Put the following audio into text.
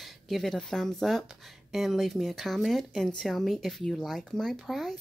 Give it a thumbs up and leave me a comment and tell me if you like my prize.